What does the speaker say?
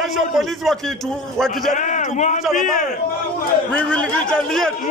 Kesho polisi wakijaribu kutukuta na mawe, we will retaliate.